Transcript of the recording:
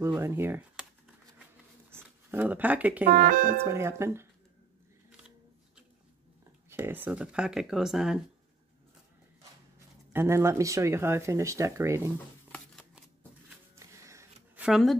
Glue on here. Oh, the pocket came off. That's what happened. Okay, so the pocket goes on. And then let me show you how I finished decorating. From the